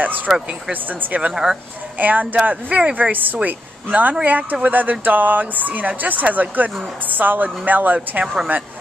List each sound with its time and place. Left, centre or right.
0.3 s speech: centre
0.7 s speech: right
1.3 s speech: centre
2.0 s a woman's voice: right